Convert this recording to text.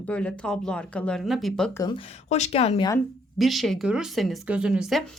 Böyle tablo arkalarına bir bakın. Hoş gelmeyen bir şey görürseniz gözünüze.